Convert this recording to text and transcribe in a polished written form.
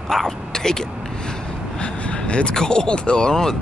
I'll take it. It's cold though. I don't know.